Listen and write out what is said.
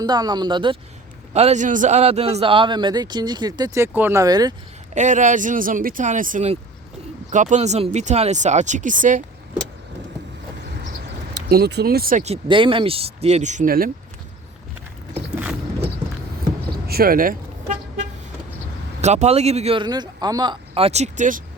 Anlamındadır. Aracınızı aradığınızda AVM'de ikinci kilitte tek korna verir. Eğer aracınızın bir tanesinin, kapınızın bir tanesi açık ise, unutulmuşsa ki değmemiş diye düşünelim. Şöyle kapalı gibi görünür ama açıktır.